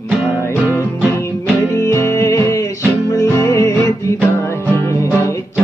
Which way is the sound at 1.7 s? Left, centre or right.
Left.